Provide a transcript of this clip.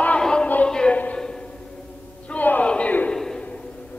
Our humble gift to all of you.